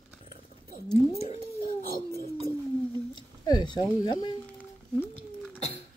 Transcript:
It's so yummy.